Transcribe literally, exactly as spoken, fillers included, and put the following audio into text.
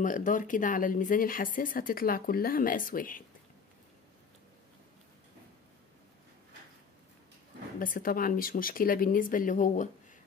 المقدار كده على الميزان الحساس هتطلع كلها مقاس واحد، بس طبعا مش مشكلة بالنسبة اللي هو.